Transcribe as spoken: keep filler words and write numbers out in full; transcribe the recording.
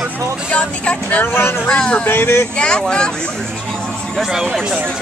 Y'all think I can Carolina Reaper, baby. Carolina Reaper. Jesus. You guys try one more time.